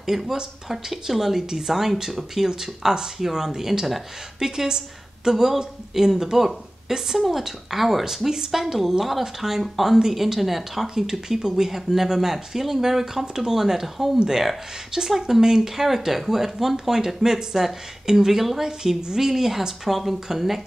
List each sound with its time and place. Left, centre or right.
0.1 s speech: centre
4.5 s a woman's voice: right
5.3 s speech: centre
5.6 s speech: centre